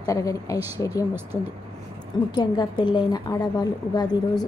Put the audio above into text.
తరగని ఐశ్వర్యం వస్తుంది. ముఖ్యంగా పెళ్ళైన ఆడవాళ్ళు ఉగాది రోజు.